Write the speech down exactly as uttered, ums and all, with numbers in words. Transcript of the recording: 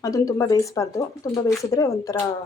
ಅದನ್ನು ತುಂಬ ಬೇಯಿಸಬಾರ್ದು. ತುಂಬ ಬೇಯಿಸಿದ್ರೆ ಒಂಥರ.